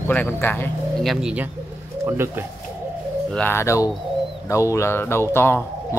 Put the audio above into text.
Con này con cái này, anh em nhìn nhé. Con đực này là đầu là đầu to.